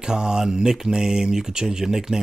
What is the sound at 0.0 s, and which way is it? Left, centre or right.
Speech, right.